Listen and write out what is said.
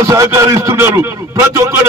సహకరిస్తున్నారు. ప్రతి ఒక్కరు.